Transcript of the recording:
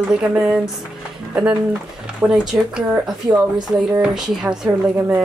Ligaments, and then when I check her a few hours later, she has her ligaments.